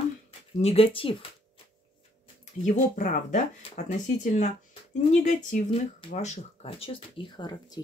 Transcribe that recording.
Негатив. Его правда относительно негативных ваших качеств и характеристик.